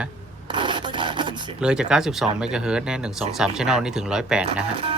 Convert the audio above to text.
เลยจาก 92 เมกะเฮิรตซ์เนี่ย123 Channel นี่ถึง 108 นะฮะ